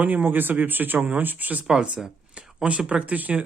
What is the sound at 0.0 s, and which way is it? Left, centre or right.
Speech, right.